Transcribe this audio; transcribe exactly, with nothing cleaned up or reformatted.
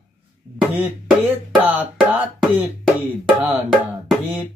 ধেতে তা তা তে তে ধানা ধে।